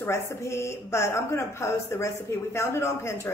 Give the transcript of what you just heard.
Recipe, but I'm going to post the recipe. We found it on Pinterest.